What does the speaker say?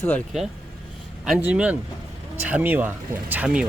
이렇게 앉으면 잠이 와. 그냥 잠이 와.